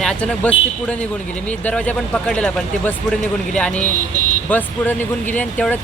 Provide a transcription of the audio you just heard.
अचानक बस ती पुढे निघून गेली. मी दरवाजा पण पकडलेला, पण ती बस पुढे निघून गेली आणि बस पुढे निघून गेली आणि तेवढ्यात.